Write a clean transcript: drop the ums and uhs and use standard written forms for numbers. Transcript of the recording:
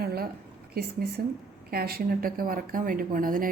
ഉള്ള കിസ്മിസും കാഷ്യൂനട്ടൊക്കെ വറക്കാൻ വേണ്ടി പോകണം. അതിനായി.